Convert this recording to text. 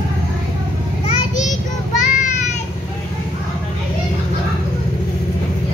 Daddy, goodbye.